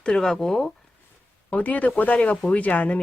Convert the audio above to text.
들어가고 어디에도 꼬다리가 보이지 않으면.